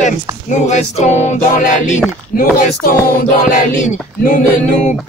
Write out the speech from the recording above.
Nous restons dans la ligne, nous restons dans la ligne, nous ne nous